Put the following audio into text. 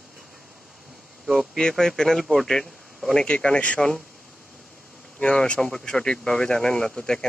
তো PFI panel বোর্ডের অনেকে কানেকশন সম্পর্কে সঠিকভাবে জানেন না। তো দেখেন।